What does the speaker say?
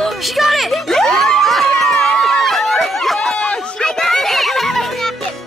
She got it! I got it!